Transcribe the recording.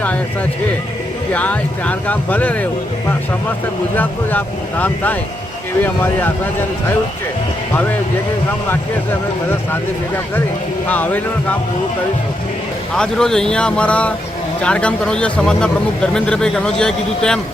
આશા છે કે આ ચાર ગામ ભલે રહ્યું, પણ સમસ્ત ગુજરાતનું જ આ ધામ થાય એવી અમારી આશા છે અને થયું જ છે. હવે જે કંઈ કામ બાકી હશે, અમે બધા સાથે ભેગા કરી આ હવેલીનું કામ પૂરું કરીશું. આજ રોજ અહીંયા અમારા ચાર ગામ કનોજિયા સમાજના પ્રમુખ ધર્મેન્દ્રભાઈ કનોજિયાએ કીધું તેમ.